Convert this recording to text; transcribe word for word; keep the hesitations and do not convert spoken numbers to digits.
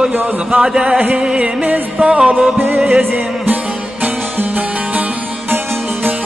Kadehimiz dolu bizim.